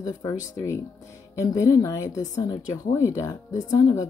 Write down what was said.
The first three. And Benaiah the son of Jehoiada, the son of